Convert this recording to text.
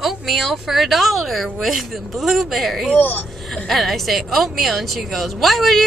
Oatmeal for $1 with blueberries. Ugh. And I say oatmeal, and she goes, why would you